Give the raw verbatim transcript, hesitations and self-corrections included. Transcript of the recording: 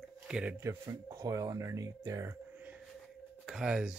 Get a different coil underneath there, 'cause